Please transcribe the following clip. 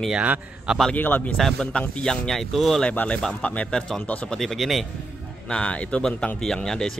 Ya. Apalagi kalau misalnya bentang tiangnya itu lebar-lebar 4 meter, contoh seperti begini. Nah, itu bentang tiangnya dari